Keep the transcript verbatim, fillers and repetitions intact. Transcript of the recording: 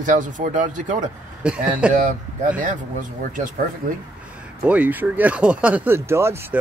thousand four Dodge Dakota. And uh, goddamn, if it wasn't worked just perfectly. Boy, you sure get a lot of the Dodge stuff.